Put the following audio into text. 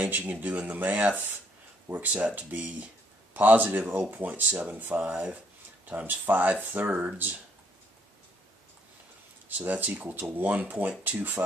And doing the math works out to be positive 0.75 times 5/3. So that's equal to 1.25.